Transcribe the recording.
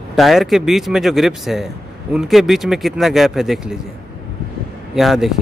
Tyre के बीच में जो ग्रिप्स है उनके बीच में कितना गैप है देख लीजिए। यहाँ देखिए।